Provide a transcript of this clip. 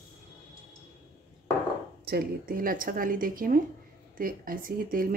चलिए तेल अच्छा डाली देखिए मैं, तो ऐसे ही तेल में।